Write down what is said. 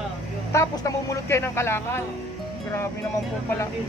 Tapos namumulot kayo ng kalakal. Grabe naman po pala.